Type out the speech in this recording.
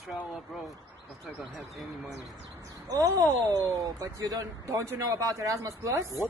Travel abroad, but I don't have any money. Oh, but you don't you know about Erasmus Plus? What?